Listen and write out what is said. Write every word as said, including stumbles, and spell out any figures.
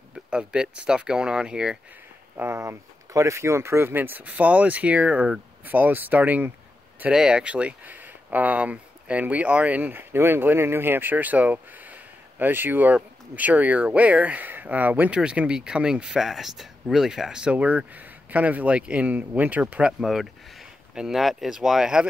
of bit stuff going on here. Um, quite a few improvements. Fall is here, or fall is starting today actually. Um, and we are in New England in New Hampshire, so as you are, I'm sure you're aware, uh, winter is gonna be coming fast, really fast. So we're kind of like in winter prep mode, and that is why I haven't